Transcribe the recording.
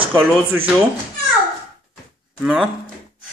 Przedszkolu, Zuziu? No.